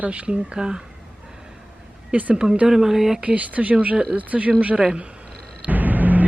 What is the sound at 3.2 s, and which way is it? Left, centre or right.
Speech, right.